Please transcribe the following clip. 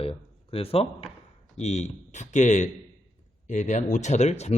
그래서 이 두께에 대한 오차를 잡는.